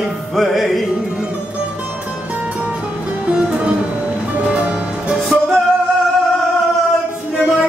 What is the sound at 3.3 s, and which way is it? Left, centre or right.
Music, centre.